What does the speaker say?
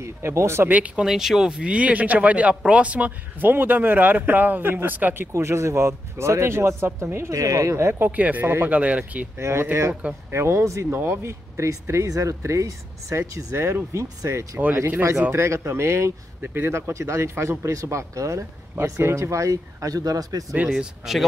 É bom saber que quando a gente ouvir, a gente já vai... A próxima, vou mudar meu horário pra vir buscar aqui com o Josivaldo. Você tem no WhatsApp também, Josivaldo? Tenho. É, qual que é? Fala pra galera aqui. Vou até colocar. É 11 9 3303 7027. Olha, a gente faz entrega também, dependendo da quantidade, a gente faz um preço bacana. Bacana. E assim a gente vai ajudando as pessoas. Beleza. Chega.